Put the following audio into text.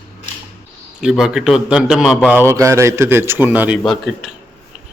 ఈ బకెట్ వద్దంటే మా బావగారు అయితే తెచ్చుకున్నారు ఈ బకెట్.